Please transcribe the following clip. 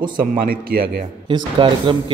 को सम्मानित किया गया। इस कार्यक्रम के।